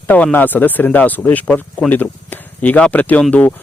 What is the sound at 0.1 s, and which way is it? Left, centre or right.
Speech, centre.